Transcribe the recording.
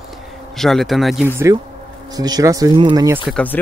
Жаль, это на один взрыв. В следующий раз возьму на несколько взрывов.